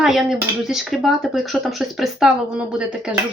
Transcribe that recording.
Я не буду зішкрібати, бо якщо там щось пристало, воно буде таке.